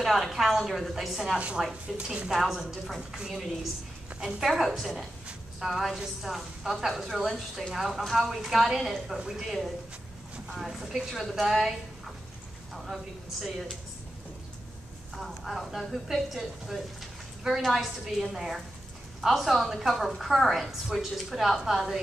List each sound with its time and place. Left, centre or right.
0.0 s a woman's voice: centre
2.0 s a woman's voice: centre
2.3 s a woman's voice: centre
12.7 s a woman's voice: centre
15.1 s a woman's voice: centre